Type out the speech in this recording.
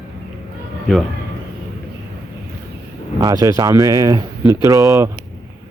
જો, આ છે સામે મિત્રો.